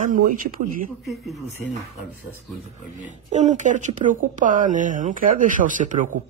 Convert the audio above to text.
Noite e pro dia. Por que que você não fala essas coisas pra gente? Eu não quero te preocupar, né? Eu não quero deixar você preocupado.